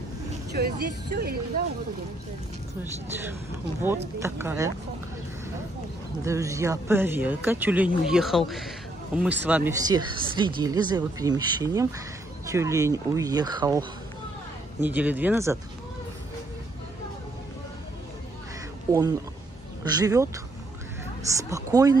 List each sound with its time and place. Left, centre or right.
0.6 s speech: right
4.2 s speech: centre
6.2 s speech: centre
18.9 s speech: centre
21.4 s speech: centre